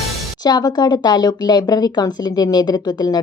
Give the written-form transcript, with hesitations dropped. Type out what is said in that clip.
Chavakkad taluk library കൗൺസിലിന്റെ നേതൃത്വത്തിൽ.